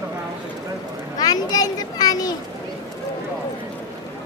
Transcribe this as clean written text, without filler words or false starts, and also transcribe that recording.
पानी चाहिन्छ पानी।